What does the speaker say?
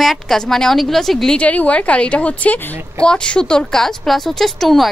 Mat কাজ, মানে অনেকগুলো আছে গ্লিটারি ওয়ার্ক, আর এটা হচ্ছে কট সুতোর কাজ প্লাস হচ্ছে স্টোন ওয়ার্ক।